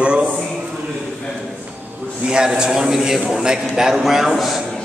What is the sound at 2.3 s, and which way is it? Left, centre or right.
A man's voice, centre.